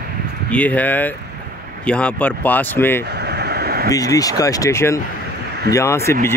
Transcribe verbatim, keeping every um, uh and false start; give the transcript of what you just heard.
ये है यहाँ पर पास में बिजली का स्टेशन, जहाँ से बिजली।